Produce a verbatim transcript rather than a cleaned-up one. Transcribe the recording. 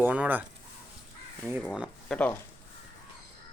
പോണോടാ, എനിക്ക് പോണം കേട്ടോ.